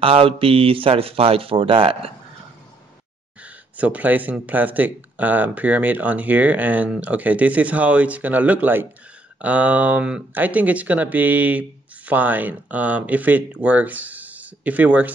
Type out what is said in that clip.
I would be satisfied for that. So placing plastic pyramid on here, and okay, this is how it's gonna look like. I think it's gonna be fine if it works. If it works.